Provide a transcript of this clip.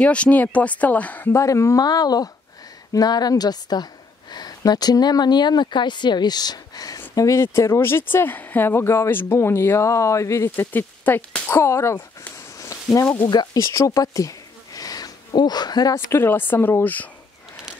Još nije postala barem malo narandžasta. Znači, nema ni jedna kajsija više. Vidite ružice, evo ga ovaj žbun, joj, vidite ti taj korov. Ne mogu ga iščupati. Rasturila sam ružu.